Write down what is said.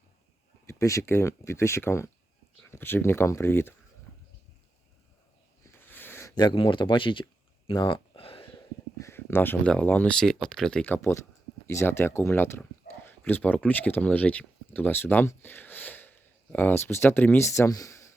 Підписчикам, подшипникам привіт. Як ви можете бачити, на нашому Део Ланосі відкритий капот і знятий акумулятор. Плюс пару ключиків там лежить туди-сюди. Спустя 3 місяці.